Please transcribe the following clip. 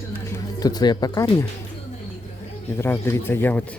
Тут своя пекарня. І зразу дивіться, є от.